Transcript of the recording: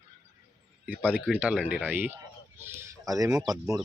ఇది 10 క్వింటాల్ అండి రాయి, అదేమో 13.